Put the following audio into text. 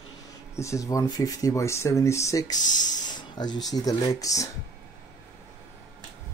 This is 150 by 76. As you see the legs.